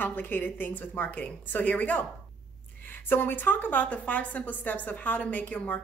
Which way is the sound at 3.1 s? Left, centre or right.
Left.